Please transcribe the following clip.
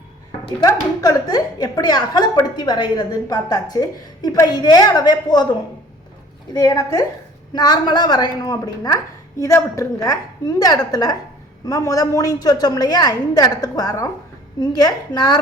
இப்போ முன்கழுத்து எப்படி அகலப்படுத்தி வரைகிறதுன்னு பார்த்தாச்சு. இப்போ இதே அளவே போதும். இது எனக்கு நார்மலாக வரையணும் அப்படின்னா இதை விட்டுருங்க. இந்த இடத்துல நம்ம 3 இன்ச் வச்சோம் இல்லையா, இந்த இடத்துக்கு வரோம். இங்கே.